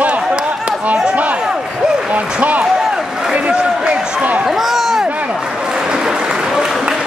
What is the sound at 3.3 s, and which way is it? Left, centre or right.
A man's voice, right.